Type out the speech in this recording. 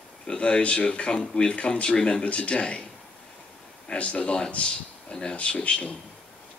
For those who we have come to remember today as the lights are now switched on.